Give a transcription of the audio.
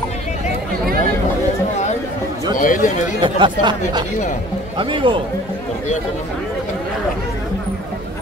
Noelia Medina, ¿cómo estás? Bienvenida. Amigo. Tortilla, ¿cómo estás?